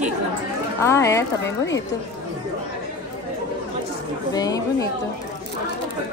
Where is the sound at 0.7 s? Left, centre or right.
Centre.